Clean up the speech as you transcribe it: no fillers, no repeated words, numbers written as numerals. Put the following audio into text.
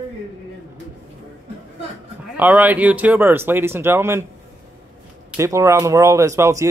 All right, YouTubers, ladies and gentlemen, people around the world as well as